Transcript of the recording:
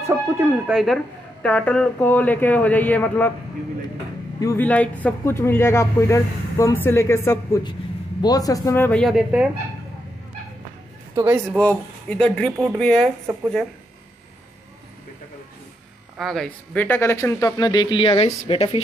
सब कुछ मिलता है इधर। टाटल को लेके हो जाइए, मतलब यूवी लाइट सब कुछ मिल जाएगा आपको इधर, पंप से लेके सब कुछ बहुत सस्ते में भैया देते हैं। तो गाइस वो इधर ड्रिप वुड भी है, सब कुछ है। हाँ गाइस बेटा कलेक्शन तो अपना देख लिया गाइस, बेटा फिश।